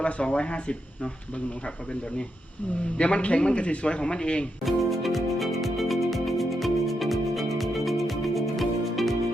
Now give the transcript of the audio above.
ละ250เนาะเบิ่งหนูครับก็เป็นแบบนี้ เดี๋ยวมันแข็งมันก็สิสวยของมันเอง